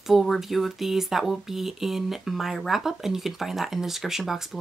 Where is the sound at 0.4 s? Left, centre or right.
Centre.